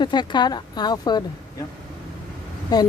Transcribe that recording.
To take card out first. Yep. And